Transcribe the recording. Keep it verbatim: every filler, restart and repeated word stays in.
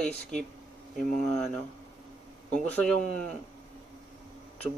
I-skip yung mga ano. Kung gusto nyong.